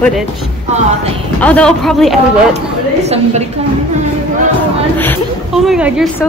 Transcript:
Footage. Aw, thanks. Although I'll probably edit it. Somebody come. Oh my god, you're so